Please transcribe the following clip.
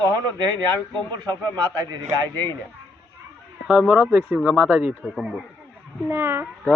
কখনো দেইনি আমি কম্বল সবসময় মাথায় দিয়েছি, গায়ে দেই না। হয়, মোরা দেখছি মাথায় দিতে হয় কম্বল। না।